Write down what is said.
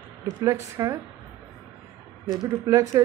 Duplex है, ये भी डुप्लेक्स है।